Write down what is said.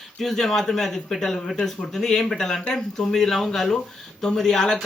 Tuesday మాత్రమే అది పెట్టాల్సి పడుతుంది. ఏం పెట్టాలంటే 9 లవంగాలు, 9 యాలక్కాయలు.